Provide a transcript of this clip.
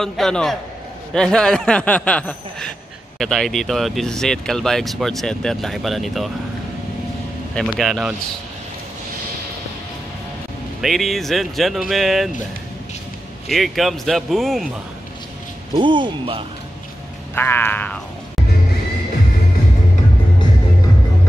Ano? Tayo dito. This is it, Calbayog Sports Center. Laki pala nito. Tayo mag-announce. Ladies and gentlemen, here comes the boom. Boom. Pow.